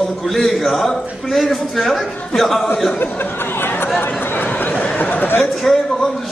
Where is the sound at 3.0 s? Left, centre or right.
Left.